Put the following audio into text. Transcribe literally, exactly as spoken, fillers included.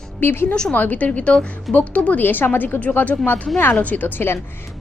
বিভিন্ন সময় বিতর্কিত বক্তব্য দিয়ে সামাজিক যোগাযোগ মাধ্যমে আলোচিত ছিলেন।